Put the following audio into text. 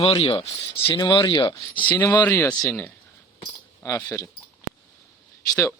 Var ya, seni var ya, seni var ya seni. Aferin. İşte.